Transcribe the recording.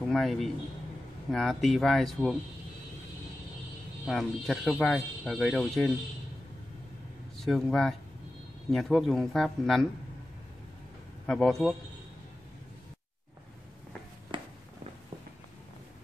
Không may bị ngã tì vai xuống và bị chật khớp vai và gãy đầu trên xương vai. Nhà thuốc dùng phương pháp nắn và bó thuốc.